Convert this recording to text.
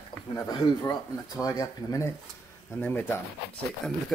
I'm going to have a hoover up and a tidy up in a minute, and then we're done. See, and look